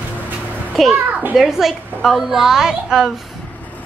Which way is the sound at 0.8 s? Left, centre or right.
Centre.